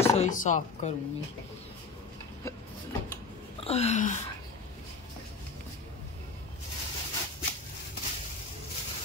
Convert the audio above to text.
रसोई साफ करूंगी।